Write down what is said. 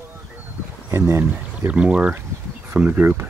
And then there are more from the group.